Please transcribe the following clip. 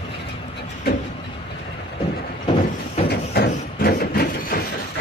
(no speech)